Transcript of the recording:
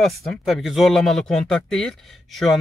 Bastım. Tabii ki zorlamalı kontak değil. Şu an.